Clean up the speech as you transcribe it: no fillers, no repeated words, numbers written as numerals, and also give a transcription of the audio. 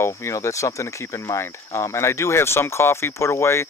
You know, that's something to keep in mind. And I do have some coffee put away.